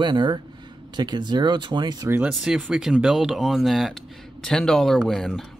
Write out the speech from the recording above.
Winner, ticket 023. Let's see if we can build on that $10 win.